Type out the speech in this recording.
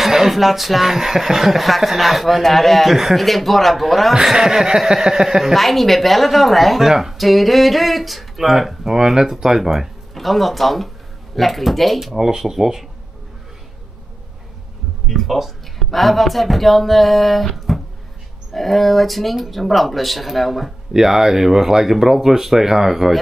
Over laat slaan. Dan ga ik daarna gewoon naar, ik denk Bora Bora of zo. Mij niet meer bellen dan, hè? Ja. Tududuut. Klaar. Nee, we waren net op tijd bij. Kan dat dan? Lekker idee. Alles tot los. Niet vast. Maar wat heb je dan, hoe heet zo'n ding? Zo'n brandblusser genomen? Ja, we hebben gelijk een brandblusser tegenaan gegooid.